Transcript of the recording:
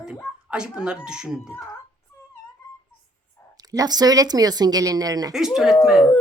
Dedim. Acı bunları düşünün dedim. Laf söyletmiyorsun gelinlerine. Hiç söyletmem.